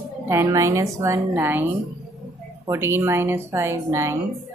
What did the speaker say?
10 minus 1 9, 14 minus 5 9.